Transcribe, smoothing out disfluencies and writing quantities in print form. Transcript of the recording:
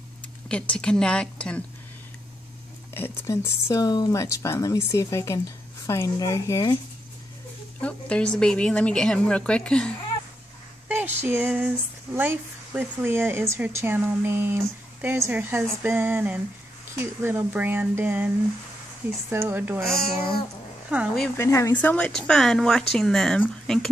Get to connect, and it's been so much fun. Let me see if I can find her here. Oh, there's the baby. Let me get him real quick. There she is. Life with Leah is her channel name. There's her husband and cute little Brandon. He's so adorable. Huh, we've been having so much fun watching them and